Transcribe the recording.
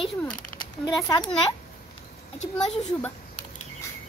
Mesmo. Engraçado, né? É tipo uma jujuba.